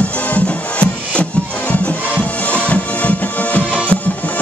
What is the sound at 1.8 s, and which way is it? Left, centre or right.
Music, left.